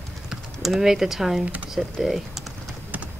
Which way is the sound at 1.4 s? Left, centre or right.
Right.